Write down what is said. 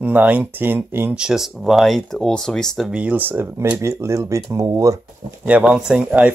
19 inches wide, also with the wheels, maybe a little bit more. Yeah, one thing I